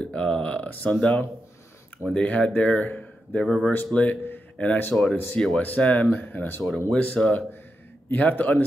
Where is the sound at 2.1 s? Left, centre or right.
Centre.